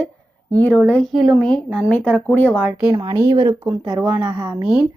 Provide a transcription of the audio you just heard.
ஈருலகிலுமே நன்மை தரக்கூடிய வாழ்க்கை நம் அனைவருக்கும் தருவானாக. ஆமீன்.